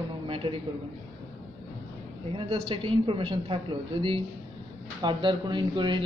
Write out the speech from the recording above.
কোনো ম্যাটারই করবে না। এখানে জাস্ট একটা ইনফরমেশন থাকলো, যদি ফার্দার কোনো ইনকোয়ারি।